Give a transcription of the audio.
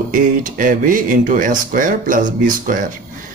8ab into a square plus b square.